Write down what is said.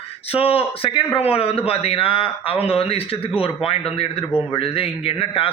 So second ப்ரோமோவில் வந்து பார்த்தீங்கன்னா அவங்க வந்து இஷ்டத்துக்கு ஒரு பாயிண்ட் வந்து எடுத்துகிட்டு போகும்பொழுது இங்கே என்ன டாஸ்க்.